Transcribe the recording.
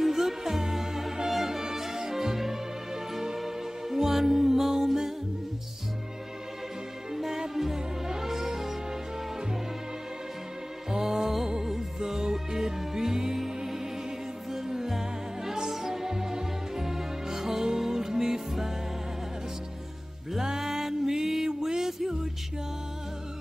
The past. One moment's madness, although it be the last. Hold me fast, blind me with your charm.